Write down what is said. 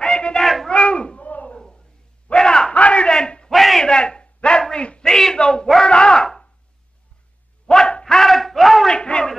Came in that room with 120 that received the word of. What kind of glory came in